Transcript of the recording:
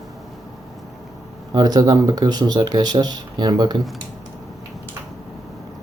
Haritadan bakıyorsunuz arkadaşlar. Yani bakın.